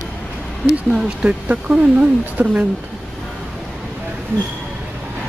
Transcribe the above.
Не знаю, что это такое, но инструменты.